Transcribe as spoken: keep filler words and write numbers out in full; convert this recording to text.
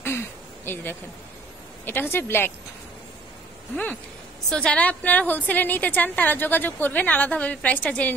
এই যে দেখেন, এটা হচ্ছে ব্ল্যাক। হুম, সো যারা আপনারা হোলসেলে নিতে চান তারা যোগাযোগ করবেন, আলাদাভাবে প্রাইসটা জেনে।